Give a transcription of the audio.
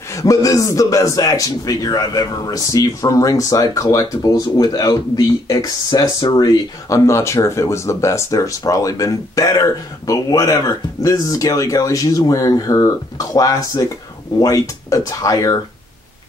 But this is the best action figure I've ever received from Ringside Collectibles without the accessory. I'm not sure if it was the best. There's probably been better, but whatever. This is Kelly Kelly. She's wearing her classic white attire.